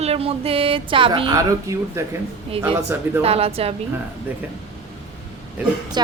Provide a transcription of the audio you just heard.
মধ্যে চাবি। আরো কিউট দেখেন, তালা চাবি দেওয়া। তালা চাবি। হ্যাঁ দেখেন।